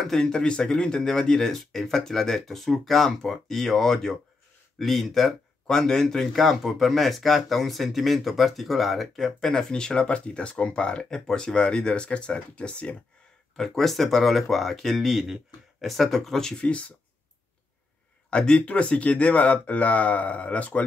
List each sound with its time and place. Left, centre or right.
0.2 s speech: centre
6.2 s speech: centre
9.5 s speech: centre
13.6 s speech: centre
16.5 s speech: left
18.3 s speech: left